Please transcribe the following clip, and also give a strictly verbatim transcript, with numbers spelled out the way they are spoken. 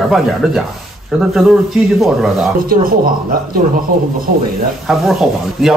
半点的假，这都这都是机器做出来的啊，就是后仿的，就是后后伪的，还不是后仿的。你要。